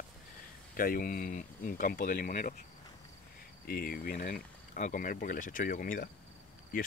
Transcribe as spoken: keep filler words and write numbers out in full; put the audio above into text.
Que hay un, un campo de limoneros y vienen a comer porque les echo yo comida. Y